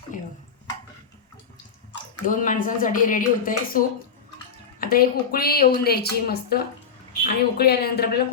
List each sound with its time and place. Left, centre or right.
2.2 s a woman's voice: left